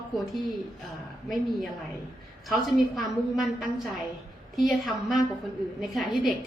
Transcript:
ครัวที่ไม่มีอะไร เขาจะมีความมุ่งมั่นตั้งใจที่จะทำมากกว่าคนอื่น ในขณะที่เด็ก